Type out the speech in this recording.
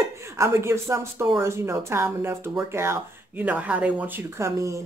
I'm going to give some stores, you know, time enough to work out, you know, how they want you to come in.